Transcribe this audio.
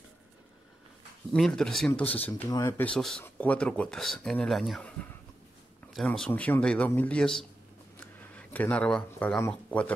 1.369 pesos, 4 cuotas en el año. Tenemos un Hyundai 2010 que en ARBA pagamos